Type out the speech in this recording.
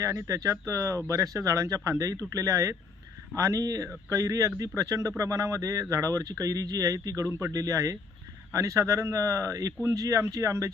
आणि त्याच्यात बऱ्याचशा झाडांच्या फांद्याही तुटलेल्या आहेत आणि कैरी अगदी प्रचंड प्रमाणामध्ये झाडावरची कैरी जी आहे ती गळून पडलेली आहे. आणि साधारण एकूण जी आमची आंब्याची.